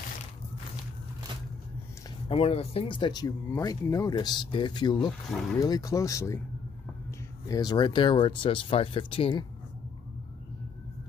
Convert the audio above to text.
And one of the things that you might notice if you look really closely is right there where it says 5:15.